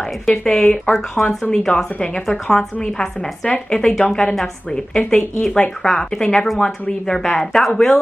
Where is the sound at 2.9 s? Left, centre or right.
Left.